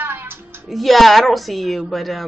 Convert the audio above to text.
Yeah, I don't see you, but.